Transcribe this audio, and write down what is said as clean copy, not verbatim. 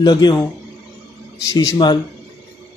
लगे हों, शीश महल।